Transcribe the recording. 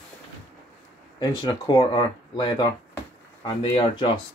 Inch and a quarter leather, and they are just